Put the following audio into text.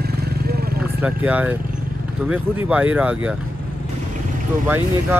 मसला क्या है। तो मैं खुद ही बाहर आ गया। तो भाई ने कहा।